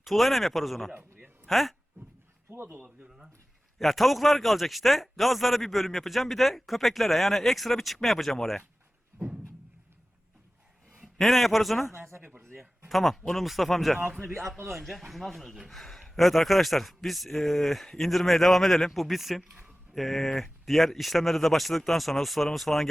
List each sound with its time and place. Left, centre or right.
0.0 s speech: centre
2.5 s speech: right
3.8 s speech: centre
11.0 s a man's voice: centre
12.4 s speech: right
12.9 s speech: centre